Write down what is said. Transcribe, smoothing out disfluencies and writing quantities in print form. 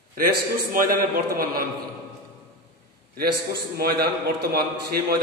Racecourse ময়দানের বর্তমান নাম কি? রেসকোর্স ময়দান বর্তমান সেই ময়দান।